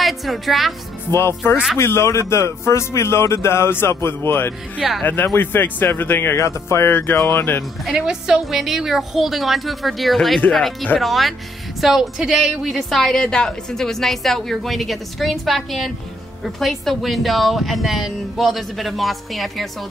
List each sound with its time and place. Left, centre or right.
0.0 s a woman's voice: centre
1.1 s a man's voice: left
6.9 s a man's voice: left
8.0 s a woman's voice: centre